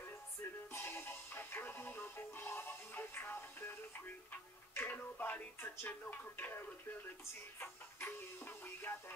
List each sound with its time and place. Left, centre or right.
0.7 s music: left